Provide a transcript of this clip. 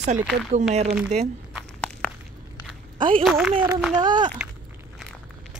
Sa likod kung mayroon din. Ay, oo, meron nga.